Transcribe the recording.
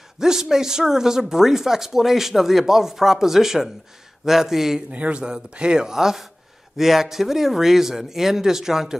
This may serve as a brief explanation of the above proposition that and here's the payoff, the activity of reason in disjunctive.